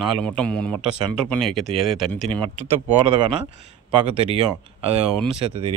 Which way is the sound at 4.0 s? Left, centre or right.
Right.